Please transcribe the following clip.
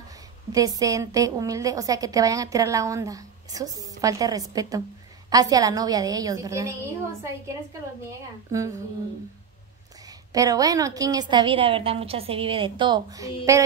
Decente, humilde, o sea, que te vayan a tirar la onda. Eso es falta de respeto hacia la novia de ellos, ¿verdad? Si tienen hijos, ahí quieres que los niegan. Pero bueno, aquí en esta vida, ¿verdad? Mucha se vive de todo. Sí. Pero